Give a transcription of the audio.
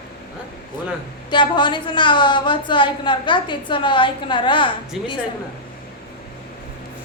हा? हो ना. त्या भवानीचं नावाचं ऐकणार का त्याचं ऐकणार? जिमीच ऐकणार.